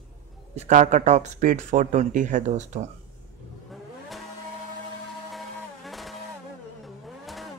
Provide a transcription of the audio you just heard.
इस कार का top speed 420 है दोस्तों।